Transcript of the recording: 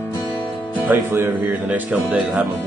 Hopefully over here in the next couple of days I'll have my